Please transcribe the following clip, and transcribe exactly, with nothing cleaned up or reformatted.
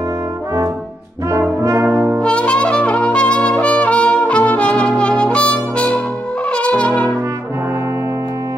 (no speech)